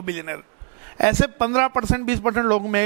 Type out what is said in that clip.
Billionaire. ऐसे 15% 20% लोग में।